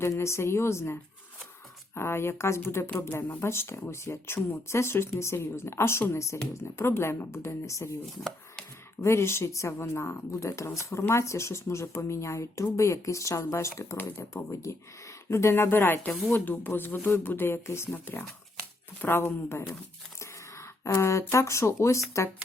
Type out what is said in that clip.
Несерйозне, а якась буде проблема. Бачите, ось я чому? Це щось несерйозне. А що несерйозне? Проблема буде несерйозна. Вирішиться вона, буде трансформація, щось може поміняють труби, якийсь час, бачите, пройде по воді. Люди, набирайте воду, бо з водою буде якийсь напряг по правому берегу. Так що ось так.